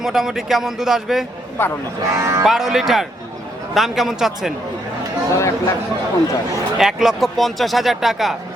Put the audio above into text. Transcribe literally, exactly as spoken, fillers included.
মোটামুটি কেমন দুধ আসবে? বারো লিটার। বারো লিটার। দাম কেমন চাচ্ছেন? এক লাখ পঞ্চাশ। এক লক্ষ পঞ্চাশ হাজার টাকা।